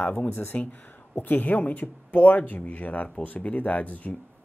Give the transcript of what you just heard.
Vamos dizer assim, o que realmente pode me gerar possibilidades de